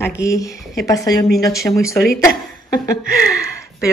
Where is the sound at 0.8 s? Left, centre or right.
Centre.